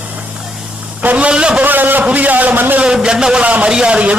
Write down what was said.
பொன்னல்ல பொருள் அல்ல புவியாள மன்னரும் எண்ணவளா மரியாதை.